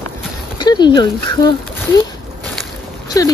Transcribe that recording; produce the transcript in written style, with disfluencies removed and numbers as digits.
这里有一颗，咦，这里。